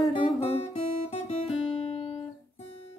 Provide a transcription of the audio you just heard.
Roho.